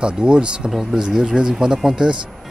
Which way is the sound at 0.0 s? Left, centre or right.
Right.